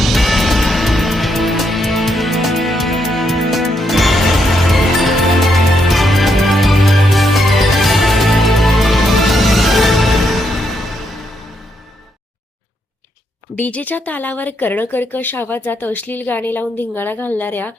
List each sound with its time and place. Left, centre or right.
0.0 s music: centre
13.6 s speech: left